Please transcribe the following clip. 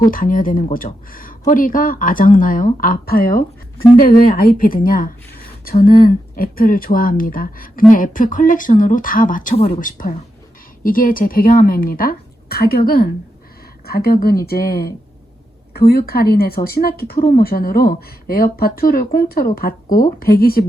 다녀야 되는 거죠. 허리가 아작나요. 아파요. 근데 왜 아이패드냐? 저는 애플을 좋아합니다. 그냥 애플 컬렉션으로 다 맞춰버리고 싶어요. 이게 제 배경화면입니다. 가격은 이제 교육 할인에서 신학기 프로모션으로 에어팟 2를 공짜로 받고 125.